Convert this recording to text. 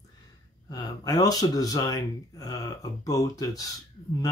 I also designed a boat that's